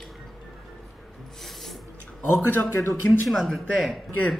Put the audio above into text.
엊그저께도 김치 만들 때 이게.